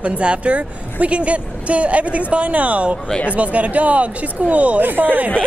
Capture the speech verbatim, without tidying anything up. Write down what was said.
Happens after, we can get to everything's fine now. Right. Isabel's got a dog. She's cool. It's fine.